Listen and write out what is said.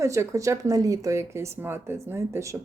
Хоча б на літо якийсь мати, знаєте, щоб.